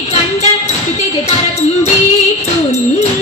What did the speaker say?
കണ്ട പിതേ തര കുമ്പിട്ടു.